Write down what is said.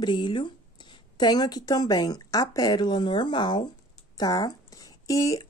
Brilho. Tenho aqui também a pérola normal, tá? E